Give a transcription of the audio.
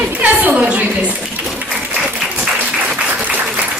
Насолоджуйтесь.